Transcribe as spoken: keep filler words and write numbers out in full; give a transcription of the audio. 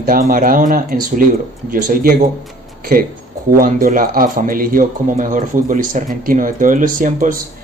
Maradona en su libro Yo soy Diego que cuando la A F A me eligió como mejor futbolista argentino de todos los tiempos,